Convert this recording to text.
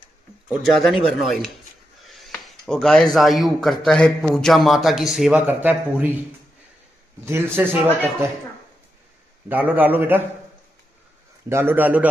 और ज़्यादा नहीं भरना ऑयल। और गाइस आयु करता है पूजा, माता की सेवा करता है, पूरी दिल से सेवा करता है। डालो डालो बेटा, डालो डालो डालो।